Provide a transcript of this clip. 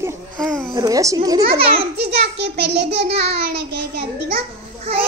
رویا سی؟ کیہڑی گلوں؟ وین چ جا کے پہلے دن آن کے کہندیاں، ہائے۔